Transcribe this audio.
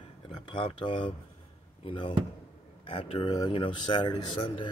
And I popped off, you know, after, you know, Saturday, Sunday.